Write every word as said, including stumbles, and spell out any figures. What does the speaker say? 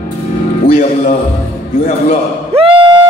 We have love. You have love.